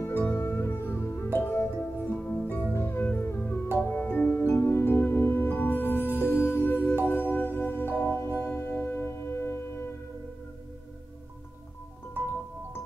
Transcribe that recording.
(no speech)